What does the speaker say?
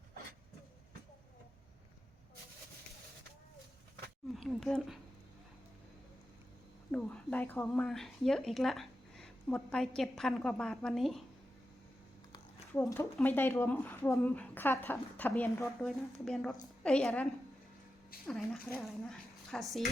เพื่อนๆดูได้ของมาเยอะอีกละ หมดไป7,000กว่าบาทวันนี้ รวมทุกไม่ได้รวมค่าทะเบียนรถด้วยนะ ทะเบียนรถ เอ้ยอะไรนะ อะไรนะเขาเรียกอะไรนะ ภาษี